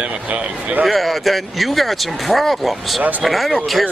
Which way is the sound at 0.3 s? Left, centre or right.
Right.